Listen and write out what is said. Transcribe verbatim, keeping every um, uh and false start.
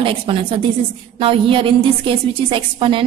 Exponent. So this is now here in this case, which is exponent?